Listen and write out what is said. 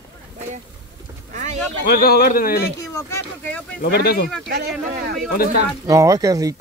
¿Dónde está los verdes, Nayeli? Me equivoqué porque yo pensé ¿Los verdes esos? Que no me iba ¿Dónde está? No, es que es rico.